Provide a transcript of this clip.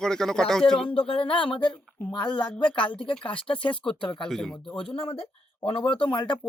করে কেন কাটা রাতের হচ্ছিল? অন্ধকারে না, আমাদের মাল লাগবে, কাল থেকে কাজটা শেষ করতে হবে কালকের মধ্যে, ওই জন্য আমাদের অনবরত মালটা।